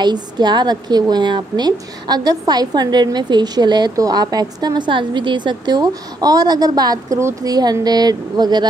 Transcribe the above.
Price क्या रखे हुए हैं आपने। अगर 500 में फेशियल है तो आप एक्स्ट्रा मसाज भी दे सकते हो। और अगर बात करूँ 300 वगैरह।